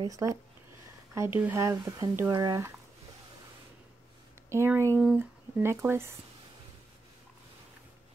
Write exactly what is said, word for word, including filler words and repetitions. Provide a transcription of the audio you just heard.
Bracelet. I do have the Pandora earring necklace.